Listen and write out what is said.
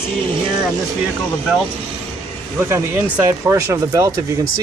See in here on this vehicle, the belt. You look on the inside portion of the belt, if you can see.